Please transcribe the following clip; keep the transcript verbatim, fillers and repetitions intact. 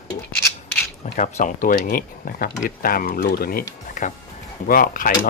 นะครับสองตัวอย่างนี้นะครับยึดตามรูตัวนี้นะครับผมก็ไขน็อต